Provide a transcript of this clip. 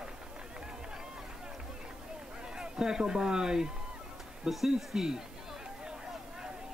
Tackled by Basinski.